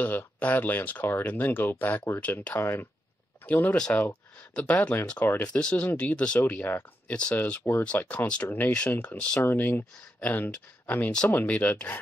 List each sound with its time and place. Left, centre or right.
0.0 s speech: left
3.7 s speech: centre
5.5 s speech: centre